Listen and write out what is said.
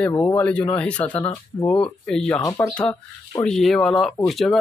वो वाले जो ना हिस्सा था ना वो यहाँ पर था और ये वाला उस जगह।